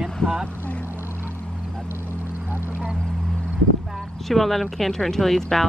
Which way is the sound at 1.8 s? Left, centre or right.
Right.